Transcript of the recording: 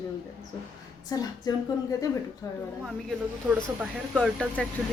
So चला, जेवण करून घेते, भेटू थोड्या वेळात. आम्ही गेलो होतो थोडंसं बाहेर, कर्टन्स ॲक्च्युली.